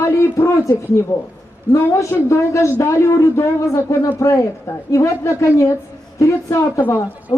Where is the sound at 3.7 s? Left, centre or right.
Left.